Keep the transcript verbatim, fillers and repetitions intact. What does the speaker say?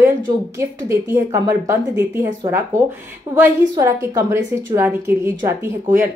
जो गिफ्ट देती है, कमर बंद देती है स्वरा को, वही स्वरा के कमरे से चुराने के लिए जाती है कोयल।